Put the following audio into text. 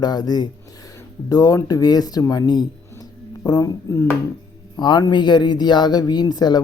கூடாது. Don't waste money. அப்புறம் ஆன்மீக ரீதியாக வீண் செலவு.